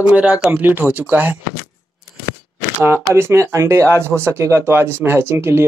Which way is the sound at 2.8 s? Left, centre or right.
Right.